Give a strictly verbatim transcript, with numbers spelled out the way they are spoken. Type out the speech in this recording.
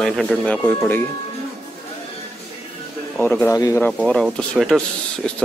Nine hundred में आपको ये पड़ेगी। और अगर आगे अगर आप और आओ तो स्वेटर्स इस।